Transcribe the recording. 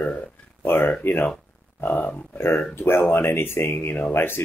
Or dwell on anything. You know, life's too